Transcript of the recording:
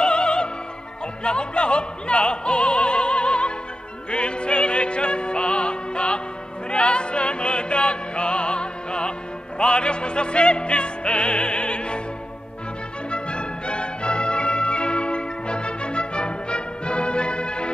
Hopla, hopla, hopla, hop. Înțeleg că fata vrea să mă dea gata, par eu prost, dar sunt isteț.